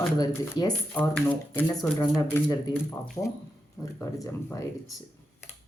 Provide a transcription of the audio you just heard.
வருது. S R no, என்ன சொல்கிறாங்க அப்படிங்கிறதையும் பார்ப்போம். ஒரு கார்டு ஜம்ப் ஆயிடுச்சு.